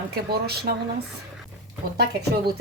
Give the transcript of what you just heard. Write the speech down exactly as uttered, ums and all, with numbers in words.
Борошна у нас. Отак, якщо ви будете